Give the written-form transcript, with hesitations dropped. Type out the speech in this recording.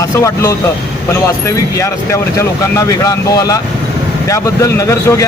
असं वाटलं होतं, पण वास्तविक या रस्त्यावरच्या लोकांना वेगळा अनुभव आला. त्याबद्दल नगरसेवक.